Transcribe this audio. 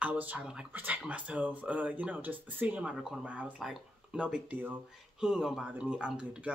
I was trying to like protect myself, you know, just seeing him out of the corner of my eye. I was like, no big deal. He ain't gonna bother me. I'm good to go.